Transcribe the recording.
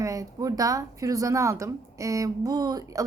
Evet, burada Firuzan'ı aldım. Bu